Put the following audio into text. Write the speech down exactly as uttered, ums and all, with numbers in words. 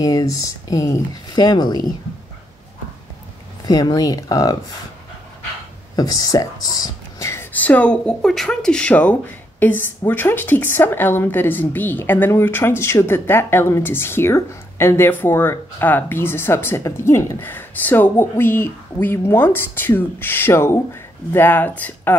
Is a family, family of, of sets. So what we're trying to show is we're trying to take some element that is in B, and then we're trying to show that that element is here, and therefore uh, B is a subset of the union. So what we, we want to show that uh,